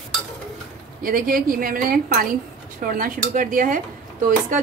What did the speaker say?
ये देखिए कीमे मैंने पानी छोड़ना शुरू कर दिया है। तो इसका